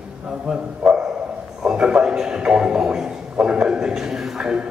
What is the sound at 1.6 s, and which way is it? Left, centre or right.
A man's voice, centre.